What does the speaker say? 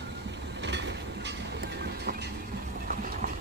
(no speech)